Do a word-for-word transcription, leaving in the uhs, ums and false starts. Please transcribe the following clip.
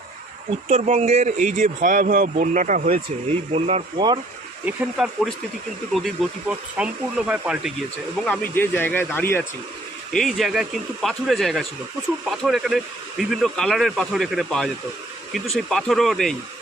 উত্তরবঙ্গের এই যে ভয়াবহ বন্যাটা হয়েছে, এই বন্যার পর এখানকার পরিস্থিতি কিন্তু নদীর গতিপথ সম্পূর্ণভাবে পাল্টে গিয়েছে। এবং আমি যে জায়গায় দাঁড়িয়ে আছি এই জায়গায় কিন্তু পাথুরে জায়গা ছিল, প্রচুর পাথর এখানে, বিভিন্ন কালারের পাথর এখানে পাওয়া যেত, কিন্তু সেই পাথরও নেই।